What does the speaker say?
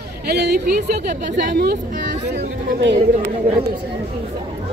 El edificio que pasamos hace un momento.